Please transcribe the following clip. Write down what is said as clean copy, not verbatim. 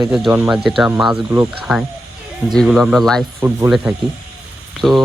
জন্মায়, যেটা মাছগুলো খায়, যেগুলো আমরা লাইফ ফুড বলে থাকি। তো।